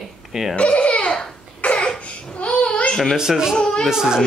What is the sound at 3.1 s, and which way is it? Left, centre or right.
Speech, centre.